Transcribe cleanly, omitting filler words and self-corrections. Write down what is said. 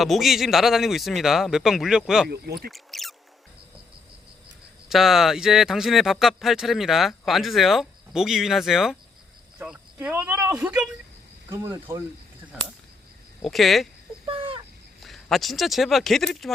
모기 지금 날아다니고 있습니다. 몇 방 물렸고요. 이거 어떻게? 자, 이제 당신의 밥값 할 차례입니다. 그거 앉으세요. 모기 유인하세요. 자, 깨어나라 흑염. 그러면은 덜 괜찮지 않아? 오케이. 오빠. 아, 진짜 제발 개드립 좀.